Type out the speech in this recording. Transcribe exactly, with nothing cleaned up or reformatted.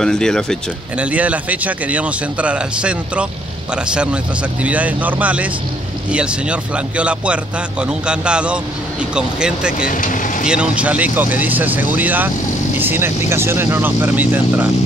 En el día de la fecha. En el día de la fecha queríamos entrar al centro para hacer nuestras actividades normales y el señor flanqueó la puerta con un candado y con gente que tiene un chaleco que dice seguridad y sin explicaciones no nos permite entrar.